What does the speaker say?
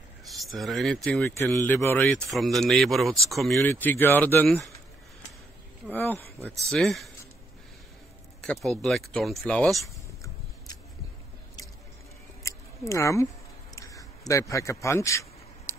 Is there anything we can liberate from the neighborhood's community garden? Well, let's see. Couple blackthorn flowers. They pack a punch.